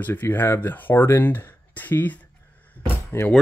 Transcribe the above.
If you have the hardened teeth, you know, where